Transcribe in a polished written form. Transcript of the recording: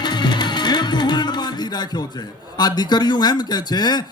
એ કૌભાંડ બાંધી રાખ્યો છે. આ દીકરીઓ એમ કે છે.